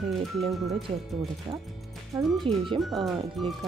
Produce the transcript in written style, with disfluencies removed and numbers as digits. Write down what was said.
കറിവേപ്പിലയും കൂടെ ചേർത്ത് കൊടുക്കുക. അതിനുശേഷം ഇതിലേക്ക്